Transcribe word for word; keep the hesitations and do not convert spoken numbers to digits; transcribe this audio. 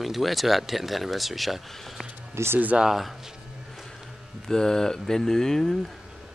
To wear to our tenth anniversary show. This is uh, the venue.